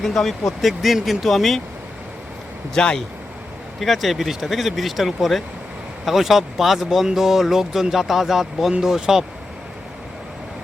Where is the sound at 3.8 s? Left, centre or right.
Centre.